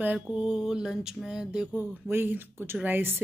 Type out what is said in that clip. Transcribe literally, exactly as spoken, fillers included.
दोपहर को लंच में देखो वही कुछ राइस।